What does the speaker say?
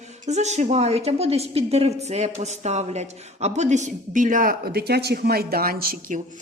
Зашивають, або десь під деревце поставлять, або десь біля дитячих майданчиків.